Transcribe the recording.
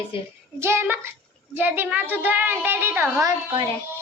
છે. જેદી માથું ધોવે ને તેથી તો હદ કરે.